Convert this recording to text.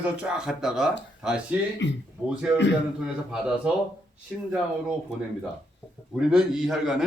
쫙 갔다가 다시 모세혈관을 통해서 받아서 심장으로 보냅니다. 우리는 이 혈관을